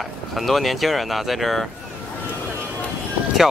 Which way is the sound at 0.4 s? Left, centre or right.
Centre.